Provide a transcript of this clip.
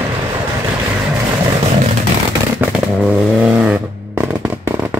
(no speech)